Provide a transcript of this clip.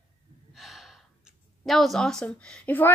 That was awesome. Before